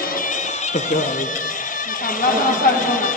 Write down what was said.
तो क्या?